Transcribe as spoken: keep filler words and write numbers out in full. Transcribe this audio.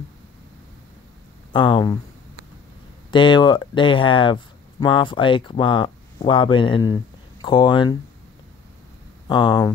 Um, they were they have Moth, Ike, Ma, Robin, and Corrin. Um.